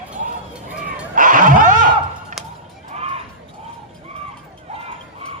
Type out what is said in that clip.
ఆహా!